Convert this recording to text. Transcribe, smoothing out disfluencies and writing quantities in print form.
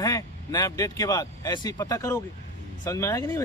हैं नए अपडेट के बाद ऐसे ही पता करोगे, समझ में आया कि नहीं?